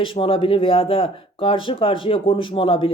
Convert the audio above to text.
Olabilir veya da karşı karşıya konuşma olabilir.